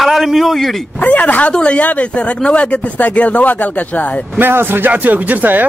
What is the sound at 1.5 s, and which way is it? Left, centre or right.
Speech, centre.